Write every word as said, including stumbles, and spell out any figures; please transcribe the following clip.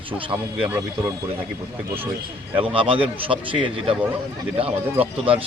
কিছু সামগ্রী আমরা বিতরণ করে থাকি প্রত্যেক বছর। এবং আমাদের সবচেয়ে যেটা বড়, যেটা আমাদের রক্তদান।